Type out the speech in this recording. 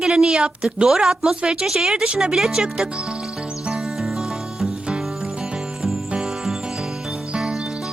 Geleni yaptık. Doğru atmosfer için şehir dışına bile çıktık.